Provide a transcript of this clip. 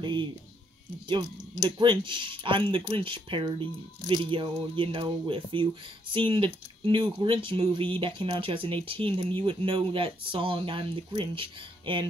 Of the Grinch, I'm the Grinch parody video. You know, if you've seen the new Grinch movie that came out in 2018, then you would know that song, I'm the Grinch. And